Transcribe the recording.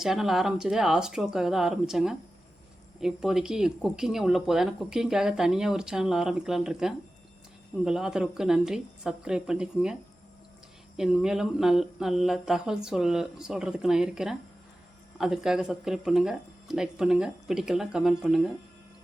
Channel ஆரம்பித்ததே ஆஸ்ட்ரோக்காக தான் ஆரம்பித்தாங்க. இப்போதைக்கு குக்கிங்கே உள்ளே போகுது. ஏன்னா குக்கிங்காக தனியாக ஒரு சேனல் ஆரம்பிக்கலான்னு இருக்கேன். உங்கள் ஆதரவுக்கு நன்றி. சப்ஸ்கிரைப் பண்ணிக்கோங்க. என் மேலும் நல்ல தகவல் சொல்கிறதுக்கு நான் இருக்கிறேன். அதற்காக சப்ஸ்கிரைப் பண்ணுங்கள், லைக் பண்ணுங்கள், பிடிக்கலனா கமெண்ட் பண்ணுங்கள்.